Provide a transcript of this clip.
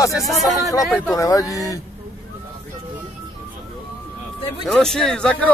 Asi se samý chlapej, to nevadí. Miloši, za.